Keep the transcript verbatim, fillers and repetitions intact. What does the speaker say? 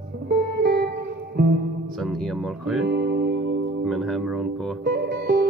Sen E-moll sju med en hammer-on på.